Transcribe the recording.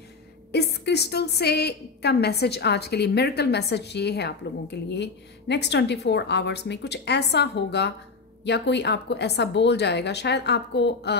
इस क्रिस्टल से का मैसेज आज के लिए, मिरेकल मैसेज ये है आप लोगों के लिए, नेक्स्ट 24 आवर्स में कुछ ऐसा होगा या कोई आपको ऐसा बोल जाएगा, शायद आपको